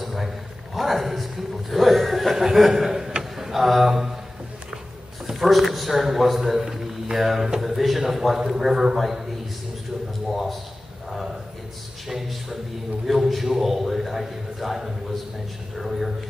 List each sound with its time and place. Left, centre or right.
0.0 s a sound: centre
0.7 s speech: centre
3.2 s a sound: centre
5.2 s a man's voice: centre
10.3 s a man's voice: centre
13.0 s a man's voice: centre